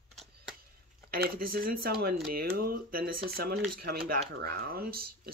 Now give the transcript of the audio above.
And if this isn't someone new, then this is someone who's coming back around.